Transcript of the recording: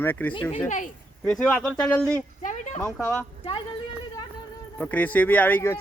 અમે ક્રિશિવ છે. ક્રિશિવ, આ તો ચાલ જલ્દી મમ ખાવા. તો ક્રિશિવ બી આવી ગયો.